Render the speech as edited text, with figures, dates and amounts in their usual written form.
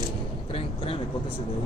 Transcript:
Crean la hipótesis de